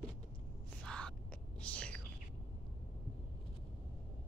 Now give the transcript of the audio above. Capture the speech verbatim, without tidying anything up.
Fuck you.